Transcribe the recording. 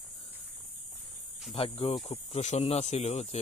ভাগ্য খুব প্রসন্ন ছিল যে।